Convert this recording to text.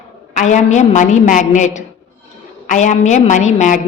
I am a money magnet. I am a money magnet.